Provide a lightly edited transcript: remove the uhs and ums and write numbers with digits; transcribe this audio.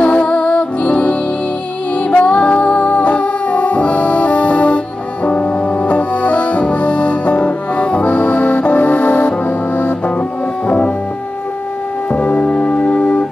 Qui bat.